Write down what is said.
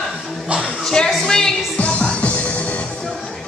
Chair swings.